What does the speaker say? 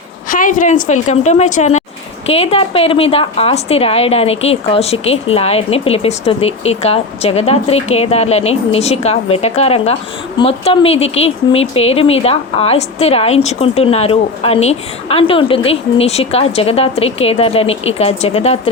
Hi friends, welcome to my channel. Kedar పేరు మీద ఆస్తి రాయడానికి కౌశికి లాయర్ని పిలిపిస్తుంది. ఇక జగదాత్రి కేదార్లని నిషిక వెటకారంగా మొత్తం మీదికి మీ పేరు మీద ఆస్తి రాయించుకుంటున్నారు అని అంటూ ఉంటుంది నిషిక జగదాత్రి కేదార్లని. ఇక జగదాత్రి.